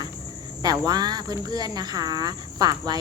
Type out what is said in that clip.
แต่ว่าเพื่อนๆนะคะ ฝากไว้